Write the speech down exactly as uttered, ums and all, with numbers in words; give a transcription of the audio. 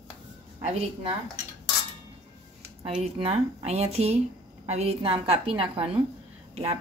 આવી રીતના આવી રીતના અહીંયાથી આવી રીતના આમ કાપી નાખવાનું, એટલે.